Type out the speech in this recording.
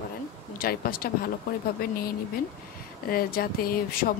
পারেন। চারিপাশটা ভালো করে এভাবে নিয়ে নেবেন যাতে সব।